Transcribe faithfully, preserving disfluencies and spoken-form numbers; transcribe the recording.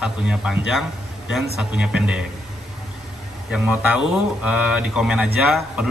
Satunya panjang dan satunya pendek. Yang mau tahu eh, di komen aja. Perlu.